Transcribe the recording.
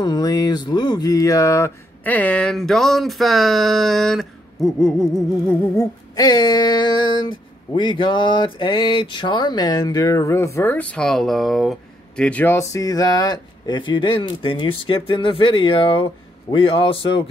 Leaves, Lugia, and Donphan. Woo, woo, woo, woo, woo, woo, woo. And we got a Charmander Reverse Holo. Did y'all see that? If you didn't, then you skipped in the video. We also